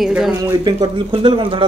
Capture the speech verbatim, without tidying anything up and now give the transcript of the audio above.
ମୁଁ ଏଇପାଇଁ କରିଦେଲି, ଖୋଲିଦେଲେ କ'ଣ ଧଡ଼ା।